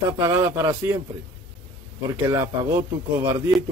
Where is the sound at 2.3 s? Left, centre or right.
Centre.